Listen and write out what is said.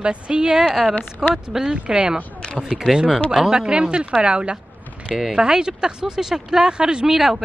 بس هي بسكوت بالكريمه. في كريمة. شوفوا بقلبها كريمة الفراوله. Okay. فهي جبتها خصوصي، شكلها خرج ميلا.